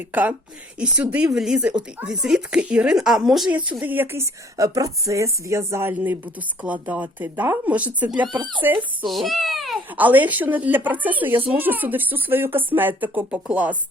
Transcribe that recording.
І сюди влізе, от звідки Ірин, а може, я сюди якийсь процес в'язальний буду складати, да? Може, це для процесу? Але якщо не для процесу, я зможу сюди всю свою косметику покласти.